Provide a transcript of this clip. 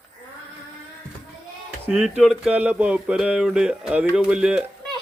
Seat കൊടുക്കാനുള്ള പോപ്പരായോണ്ട് അധികം വലിയ.